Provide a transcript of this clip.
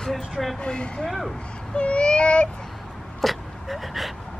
His trampoline too.